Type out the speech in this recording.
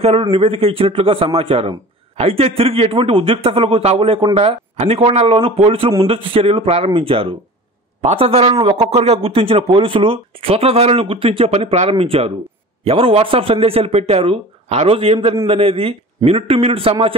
అధికారులు నివేదిక ఇచ్చినట్లుగా సమాచారం. అయితే తిరిగి ఎటువంటి ఉద్రిక్తతలకు తావు లేకుండా అన్ని కోణాల్లోనూ పోలీసులు ముందస్తు చర్యలు ప్రారంభించారు. పాత్రధారులను ఒక్కొక్కరుగా గుర్తించిన పోలీసులు సూత్రధారులను గుర్తించే పని ప్రారంభించారు. ఎవరు వాట్సాప్ సందేశాలు పెట్టారు, ఆ రోజు ఏం జరిగిందనేది minute to minute సమాచారం.